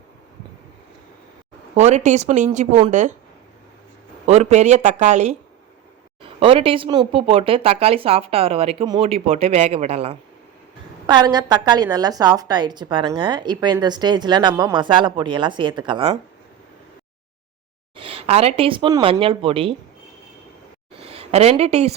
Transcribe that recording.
1 teaspoon இஞ்சி பூண்டு, ஒரு பெரிய தக்காளி, 1 டீஸ்பூன் உப்பு போட்டு தக்காளி சாஃப்டாகிற வரைக்கும் மூடி போட்டு வேக விடலாம். பாருங்கள், தக்காளி நல்லா சாஃப்ட் ஆகிடுச்சு பாருங்கள். இப்போ இந்த ஸ்டேஜில் நம்ம மசாலா பொடியெல்லாம் சேர்த்துக்கலாம். அரை டீஸ்பூன் மஞ்சள் பொடி, 2 டீஸ்பூன்.